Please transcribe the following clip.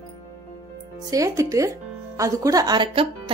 சேர்த்துட்டு அது கூட அரை கப்.